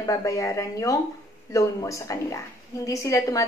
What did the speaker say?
Babayaran yung loan mo sa kanila. Hindi sila